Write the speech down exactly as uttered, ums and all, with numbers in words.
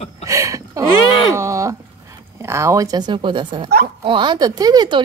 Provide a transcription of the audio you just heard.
うん。あ、おいちゃんそういう声出さない。お、あんた手で取り。